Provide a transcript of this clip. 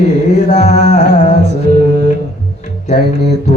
दास त्यांनी.